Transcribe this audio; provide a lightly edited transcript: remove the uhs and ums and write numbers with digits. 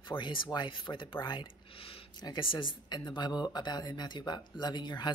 for his wife, for the bride. Like it says in the Bible about in Matthew about loving your husband.